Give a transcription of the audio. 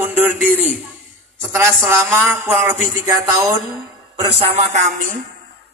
Undur diri setelah selama kurang lebih 3 tahun bersama kami.